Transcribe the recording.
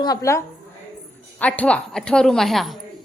आपला आठवा रूम आहे हा.